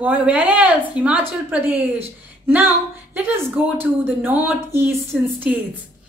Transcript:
Where else? Himachal Pradesh. Now, let us go to the northeastern states.